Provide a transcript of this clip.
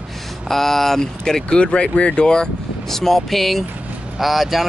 Got a good right rear door, small ping down.